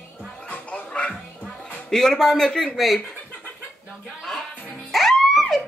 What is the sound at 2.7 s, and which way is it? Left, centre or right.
Speech, centre.